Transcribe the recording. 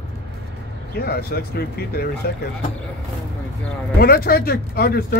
Yeah, she likes to repeat that every second. Oh my god. When I tried to understand.